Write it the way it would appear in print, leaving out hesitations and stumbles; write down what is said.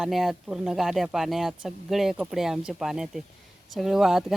पाण्यात, पूर्ण गाद्या पाण्यात, सगळे कपडे आमचे पाण्यात आहे, सगळे वाळत.